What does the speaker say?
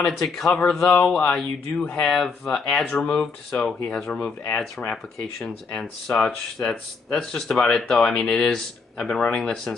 Wanted to cover though, you do have ads removed, so he has removed ads from applications and such. That's just about it though. I mean, it is, I've been running this since